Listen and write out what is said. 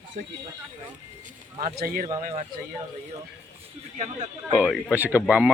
ওই পাশে একটা বাম।